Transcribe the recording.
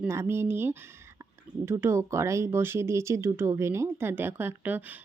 নামিয়ে নিয়ে দুটো কড়াই বসিয়ে দিয়েছি দুটো ওভেনে। তা দেখো একটা।